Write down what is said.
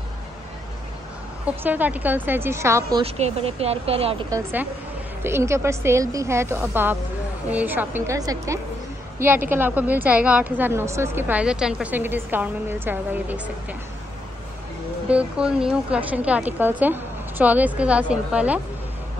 खूबसूरत आर्टिकल्स हैं जी, शाह पोश के बड़े प्यारे प्यारे आर्टिकल्स हैं। तो इनके ऊपर सेल भी है, तो अब आप ये शॉपिंग कर सकते हैं। ये आर्टिकल आपको मिल जाएगा 8,900, इसकी प्राइस है, 10% के डिस्काउंट में मिल जाएगा। ये देख सकते हैं, बिल्कुल न्यू कलेक्शन के आर्टिकल्स हैं। ट्राउज़र इसके साथ सिंपल है।